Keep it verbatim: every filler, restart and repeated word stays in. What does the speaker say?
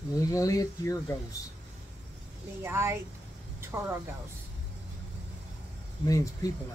Liturgos. Liturgos. Means people.